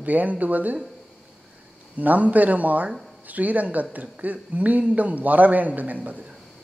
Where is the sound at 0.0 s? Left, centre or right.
Right.